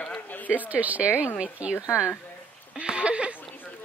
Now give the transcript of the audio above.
Sister sharing with you, huh?